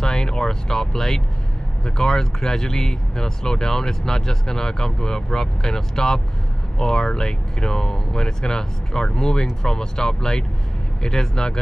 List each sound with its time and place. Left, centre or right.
0.0 s speech: centre